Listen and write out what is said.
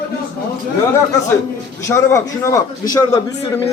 Ne alakası? Dışarı bak, şuna bak. Dışarıda bir sürü millet.